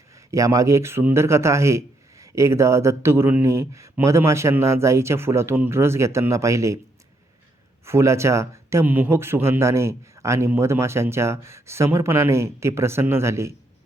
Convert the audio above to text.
यामागे एक सुंदर कथा आहे. एकदा दत्तगुरूंनी मधमाशांना जाईच्या फुलातून रस घेताना पाहिले. फुलाच्या त्या मोहक सुगंधाने आणि मधमाशांच्या समर्पणाने ते प्रसन्न झाले.